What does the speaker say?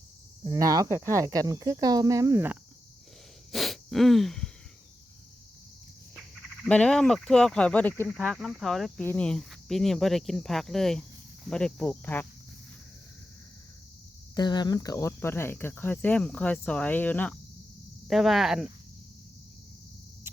หนาวคล้ายๆกันคือเก่าแม่มันล่ะ บัดนี้ว่าบักถั่วข่อยบ่ได้กินผักนำเขาเลยปีนี้ ปีนี้บ่ได้กินผักเลย บ่ได้ปลูกผัก แต่ว่ามันก็อดบ่ได้ ก็ค่อยแซมค่อยสอยอยู่เนาะ แต่ว่าอัน